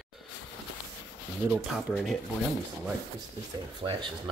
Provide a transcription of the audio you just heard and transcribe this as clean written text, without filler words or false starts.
Little popper in here. Boy, I need some light. This thing flash is not.